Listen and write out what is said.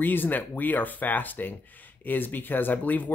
Reason that we are fasting is because I believe